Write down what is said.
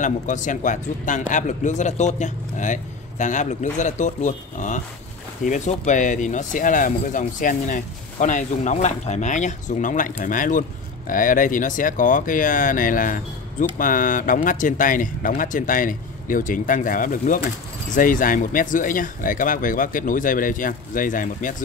Là một con sen quạt giúp tăng áp lực nước rất là tốt nhá. Đấy, tăng áp lực nước rất là tốt luôn. Đó. Thì bên shop về thì nó sẽ là một cái dòng sen như này. Con này dùng nóng lạnh thoải mái nhá, dùng nóng lạnh thoải mái luôn. Đấy, ở đây thì nó sẽ có cái này là giúp đóng ngắt trên tay này, đóng ngắt trên tay này, điều chỉnh tăng giảm áp lực nước này. Dây dài 1,5 m nhá. Đấy, các bác về các bác kết nối dây vào đây cho em. Dây dài 1,5 m.